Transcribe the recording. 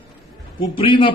Που πριν.